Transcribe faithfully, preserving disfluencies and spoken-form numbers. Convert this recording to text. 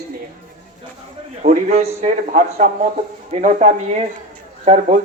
নিয়ে, পরিবেশের ভারসাম্যহীনতা নিয়ে স্যার বল।